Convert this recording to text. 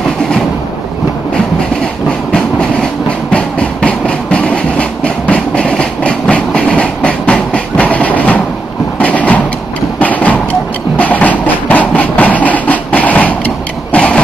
(no speech)